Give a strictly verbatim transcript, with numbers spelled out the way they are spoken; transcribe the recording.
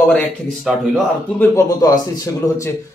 আবার এক থেকে স্টার্ট হইলো। আর পূর্বের পর্ব তো আছে, সেগুলো হচ্ছে।